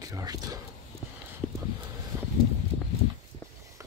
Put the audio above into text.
Ceart.